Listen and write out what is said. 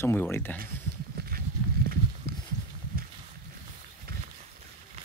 Son muy bonitas, ¿eh?